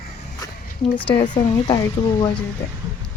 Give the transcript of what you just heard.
നമ്മൾ സ്റ്റേഴ്സ് ഇറങ്ങി താഴേക്ക് പോവുക ചെയ്തത്.